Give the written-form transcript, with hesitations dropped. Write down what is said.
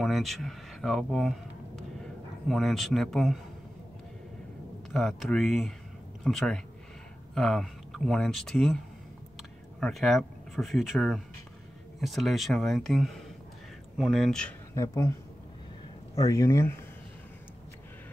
1 inch elbow, 1 inch nipple, 1 inch T, our cap for future installation of anything, 1 inch nipple, our union.